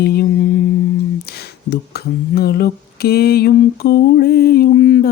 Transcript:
ദുഃഖങ്ങളൊക്കെയും കൂടെയുണ്ടാ.